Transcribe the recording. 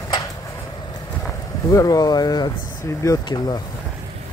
Вырвало от лебедки нахуй.